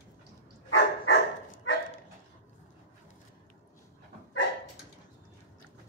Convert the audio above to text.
(no speech)